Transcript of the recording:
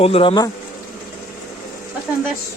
Olur ama. Vatandaş.